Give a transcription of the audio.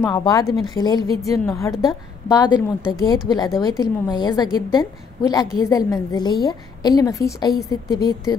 مع بعض من خلال فيديو النهاردة بعض المنتجات والأدوات المميزة جدا والأجهزة المنزلية اللي مفيش أي ست بيت.